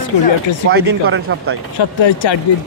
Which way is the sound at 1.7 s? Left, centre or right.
Left.